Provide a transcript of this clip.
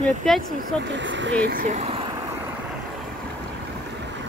Опять 733.